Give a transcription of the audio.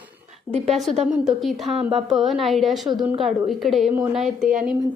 दिप्यासुद्धा म्हणतो की थांब, आपण आयडिया शोधून काढू. इकडे मोना येते आणि म्हणते.